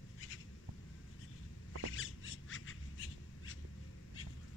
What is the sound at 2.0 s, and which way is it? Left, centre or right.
Squawk, left.